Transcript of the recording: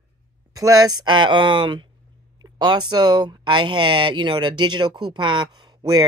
Plus, I also I had, you know, the digital coupon where